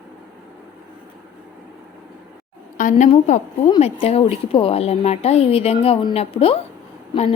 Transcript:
అన్నము పప్పు మెత్తగా ఉడికిపోవాలన్నమాట. ఈ విధంగా ఉన్నప్పుడు మనం.